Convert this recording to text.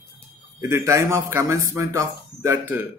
At the time of commencement of that